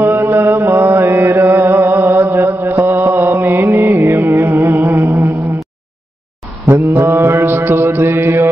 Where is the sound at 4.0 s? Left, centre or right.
Right.